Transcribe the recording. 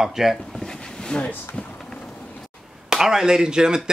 Jack. Nice. All right, ladies and gentlemen.